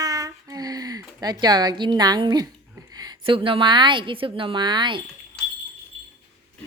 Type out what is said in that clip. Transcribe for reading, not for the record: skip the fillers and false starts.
สาวจ่อยว่ากินหนังเนี่ย ซุปหน่อไม้ กินซุปหน่อไม้